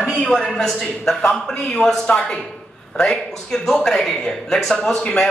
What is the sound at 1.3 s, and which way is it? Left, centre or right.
Speech, centre.